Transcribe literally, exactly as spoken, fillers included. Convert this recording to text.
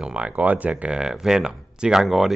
同埋嗰一隻嘅 Venom 之間嗰啲。